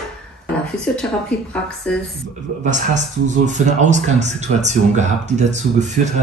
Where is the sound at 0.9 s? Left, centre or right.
Centre.